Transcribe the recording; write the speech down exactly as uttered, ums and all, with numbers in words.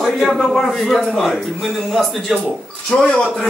Я до вас Я не маю. Ми не, у нас не діалог. Що його тримає?